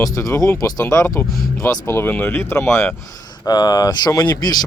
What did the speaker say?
Двигун по стандарту, 2,5 літра має. Що мені більше